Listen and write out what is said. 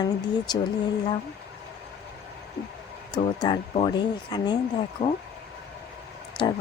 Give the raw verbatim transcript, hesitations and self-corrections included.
আমি দিয়ে চলে এলাম। তো তারপরে এখানে দেখো, তারপর।